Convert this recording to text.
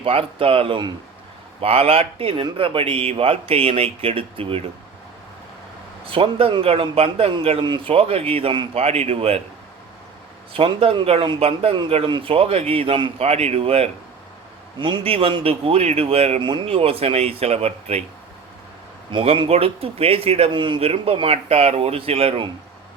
பார்த்தாலும் வாலாட்டி நின்றபடி வாழ்க்கையினை கெடுத்துவிடும். சொந்தங்களும் பந்தங்களும் சோககீதம் பாடிடுவர். சொந்தங்களும் பந்தங்களும் சோககீதம் பாடிடுவர். முந்தி வந்து கூறிடுவர் முன் யோசனை சிலவற்றை. முகம் கொடுத்து பேசிடவும் விரும்ப மாட்டார் ஒரு சிலரும்.